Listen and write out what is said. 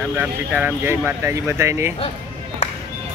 Ram Ram Sitaram, Jay Mataji બધાયની.